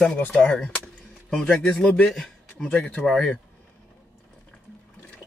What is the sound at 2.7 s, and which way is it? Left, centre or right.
Speech, left.